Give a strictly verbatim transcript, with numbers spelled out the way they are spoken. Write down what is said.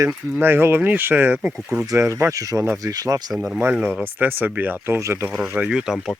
Найголовніше, ну, кукурудза, я ж бачу, що вона взійшла, все нормально, росте собі, а то вже до врожаю там.